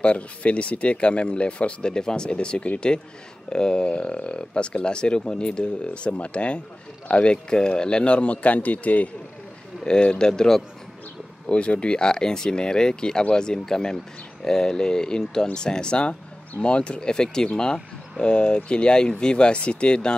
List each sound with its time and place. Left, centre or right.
0.0 s speech: left
9.8 s speech: centre
11.4 s speech: left